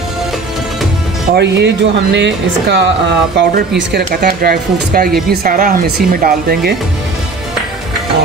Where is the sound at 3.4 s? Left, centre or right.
Right.